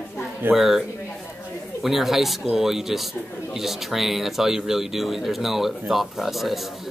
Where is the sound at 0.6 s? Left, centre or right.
Centre.